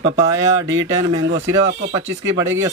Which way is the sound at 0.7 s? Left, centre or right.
Right.